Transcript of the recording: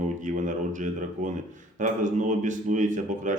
Діва народжує дракони. Геракл знову біснується, покращує.